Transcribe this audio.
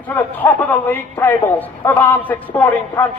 To the top of the league tables of arms exporting countries.